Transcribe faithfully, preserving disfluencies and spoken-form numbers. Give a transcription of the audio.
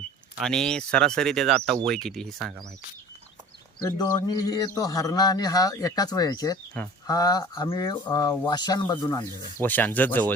आणि सरासरी त्याचं आता वय किती हे सांगा माहिती. हे दोन्हीही, तो हरणा आणि हा एकाच वयाचे आहेत. हा. हा आम्ही अ, वाशांमधून आणलेला आहे. वशान जत जवळ.